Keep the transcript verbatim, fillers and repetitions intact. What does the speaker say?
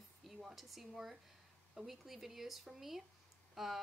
If you want to see more uh, weekly videos from me. Uh,